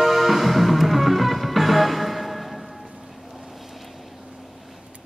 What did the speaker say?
(no speech)